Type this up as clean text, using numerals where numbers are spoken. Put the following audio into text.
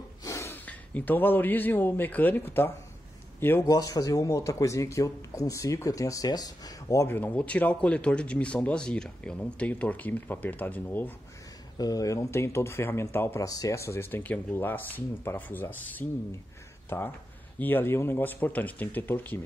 Então valorizem o mecânico, tá? Eu gosto de fazer uma outra coisinha que eu consigo, que eu tenho acesso. Óbvio, não vou tirar o coletor de admissão do Azera. Eu não tenho torquímetro para apertar de novo. Eu não tenho todo o ferramental para acesso. Às vezes tem que angular assim, parafusar assim, tá? E ali é um negócio importante, tem que ter torquímetro.